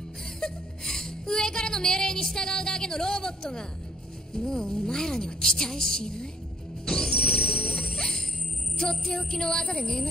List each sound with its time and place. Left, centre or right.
0.4 s music: centre
4.4 s a woman's voice: left
6.9 s music: centre
7.6 s music: left
7.9 s music: centre
8.7 s a woman's voice: centre